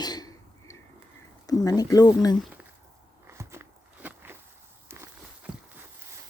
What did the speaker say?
ตรงนั้นอีกลูกหนึ่ง